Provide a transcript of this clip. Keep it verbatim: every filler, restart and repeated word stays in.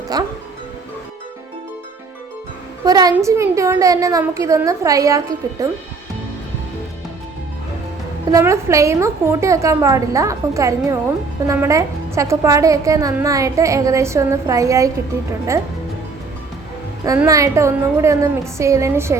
ഒരു അഞ്ച് മിനിറ്റ് കൊണ്ട് തന്നെ നമുക്കിതൊന്ന് ഫ്രൈ ആക്കി കിട്ടും. അപ്പം നമ്മൾ ഫ്ലെയിം കൂട്ടി വെക്കാൻ പാടില്ല, അപ്പം കരിഞ്ഞു പോകും. അപ്പം നമ്മുടെ ചക്കപ്പാടയൊക്കെ നന്നായിട്ട് ഏകദേശം ഒന്ന് ഫ്രൈ ആയി കിട്ടിയിട്ടുണ്ട്. നന്നായിട്ട് ഒന്നും കൂടി ഒന്ന് മിക്സ് ചെയ്തതിന് ശേഷം.